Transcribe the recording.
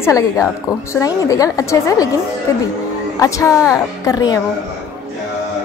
अच्छा लगेगा आपको, सुनाई नहीं देगा अच्छे से, लेकिन फिर भी अच्छा कर रहे हैं वो।